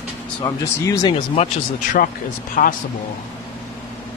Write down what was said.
So I'm just using as much as the truck as possible.